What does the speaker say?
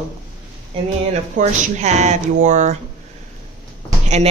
And then of course you have your, and